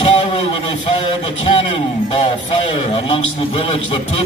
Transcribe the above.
Cavalry, when they fired the cannonball fire amongst the village, the people.